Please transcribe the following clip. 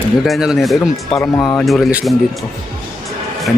Gagaya na lang nito. Ito parang mga new release lang dito.